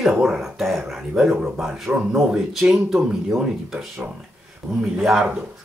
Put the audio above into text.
Chi lavora la terra a livello globale sono 900 milioni di persone, un miliardo.